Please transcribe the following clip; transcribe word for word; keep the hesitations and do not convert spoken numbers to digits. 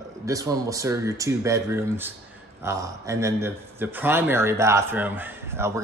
This one will serve your two bedrooms, uh, and then the, the primary bathroom, uh, we're